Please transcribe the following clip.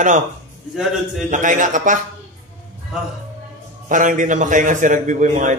Ano? Shoutout sa inyo. Nakahinga ka pa? Ah. Parang hindi na makahinga si Rugby Boy, mga.